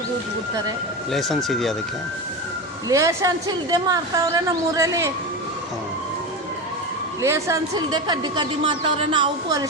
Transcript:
ಬಿಟ್ಬಿಡ್ತಾರೆ. ಲೈಸೆನ್ಸ್ ಇದೆಯಾ ಅದಕ್ಕೆ? ಲೇಸನ್ಸ್ ಇಲ್ಲದೆ ಮಾರ್ತಾವ್ರೆ ನಮ್ಮೂರಲ್ಲಿ. ಲೇಸನ್ಸ್ ಇಲ್ಲದೆ ಕಡ್ಡಿ ಕಡ್ಡಿ ಮಾರ್ತಾವ್ರೆ. ನಾವು ಪೊಲೀಸ್.